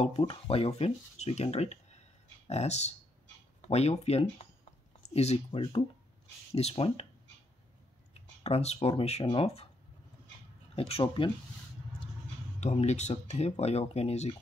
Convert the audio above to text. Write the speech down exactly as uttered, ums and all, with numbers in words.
Output y of n. So you can write as y of n is equal to this point, transformation of x of n. तो हम लिख सकते हैं y of n is equal.